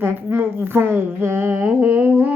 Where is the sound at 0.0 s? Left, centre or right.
Right.